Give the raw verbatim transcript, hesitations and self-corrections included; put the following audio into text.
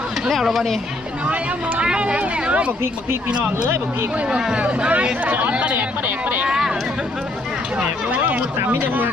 แล้วเราบ่นี่ โอ้บักพริกบักพริกพี่น้องเอ้ยบักพริก สอนปลาแดกปลาแดกปลาแดก แหมโอ้มุดตามมิจะพู